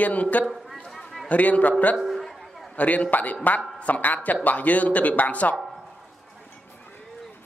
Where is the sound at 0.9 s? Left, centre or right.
Centre.